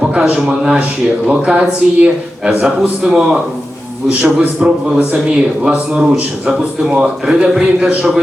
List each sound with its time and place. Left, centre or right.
0.1 s a man's voice: centre